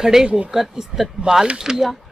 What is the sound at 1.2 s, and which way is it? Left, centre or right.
Speech, centre.